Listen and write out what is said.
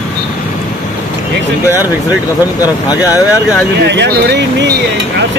तुम तो यार फिक्स रेट कसम कर खा के आए हो यार कि आज भी। नहीं, आपसे।